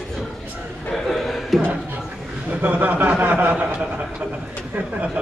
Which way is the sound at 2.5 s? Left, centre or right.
Right.